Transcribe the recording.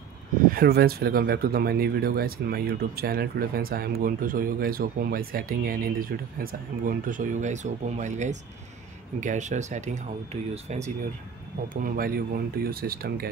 Hello friends, welcome back to the my new video guys in my YouTube channel. Today friends, I am going to show you guys Oppo mobile setting, and in this video friends, I am going to show you guys Oppo mobile guys gesture setting how to use. Friends, in your Oppo mobile you want to use system.